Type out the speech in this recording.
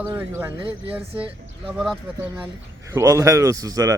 Ve güvenliği. Diğerisi laborant veterinerlik. Vallahi helal olsun sana.